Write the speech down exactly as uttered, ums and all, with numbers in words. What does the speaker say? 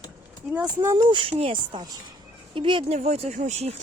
I nas na nóż nie stać. I biedny Wojtuś musi.